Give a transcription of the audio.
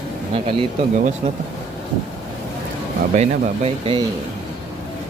Mga kalito, gawas na to. Babay na, babay kay.